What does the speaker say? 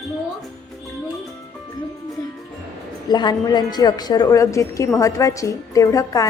घो, घौ, घ, घा. लहान मुलांची अक्षर ओळख जितकी महत्त्वाची तेवढं कान.